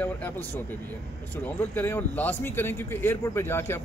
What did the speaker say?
और Apple store पे भी है। उसको डाउनलोड करें और लाजमी करें, क्योंकि एयरपोर्ट पे जाके आप।